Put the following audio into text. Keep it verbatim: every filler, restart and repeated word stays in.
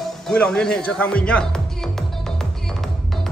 Vui lòng liên hệ cho Khang Minh nhá.